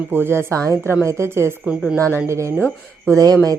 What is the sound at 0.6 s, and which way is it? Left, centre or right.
Speech, right.